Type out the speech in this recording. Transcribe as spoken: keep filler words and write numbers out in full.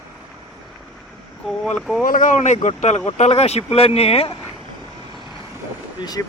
కువ్వలు కువ్వలుగా ఉన్నాయి, గుట్టలు గుట్టలుగా షిప్పులన్నీ. ఈ షిప్.